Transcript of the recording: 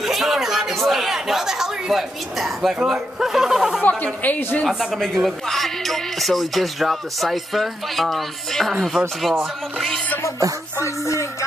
Pain on his hand. How the hell are you gonna beat that? Fucking Asians. I'm not gonna make you look. So we just dropped the cipher. First of all.